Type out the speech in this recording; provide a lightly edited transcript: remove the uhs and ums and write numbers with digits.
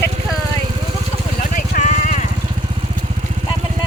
ช่นเคย ดูรูปสมุนแล้วหน่อยค่ะ ตามมันเล